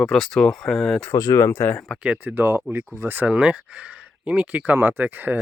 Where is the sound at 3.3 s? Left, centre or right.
Centre.